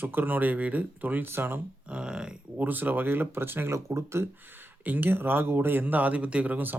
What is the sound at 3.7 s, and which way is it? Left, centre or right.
Speech, right.